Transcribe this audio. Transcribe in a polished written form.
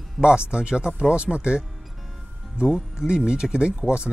bastante, já tá próximo até do limite aqui da encosta, né?